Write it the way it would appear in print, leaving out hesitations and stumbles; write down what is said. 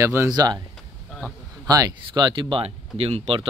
Vânzare. Hai, scoate bani din portofoiu.